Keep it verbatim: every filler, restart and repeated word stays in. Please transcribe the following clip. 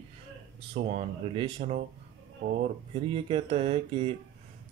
So on relation हो। और फिर ये कहता है कि।